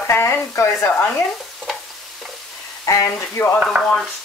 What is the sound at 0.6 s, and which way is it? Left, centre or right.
Frying, left.